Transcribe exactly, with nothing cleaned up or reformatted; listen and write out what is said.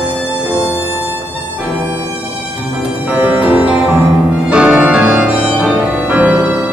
(no speech)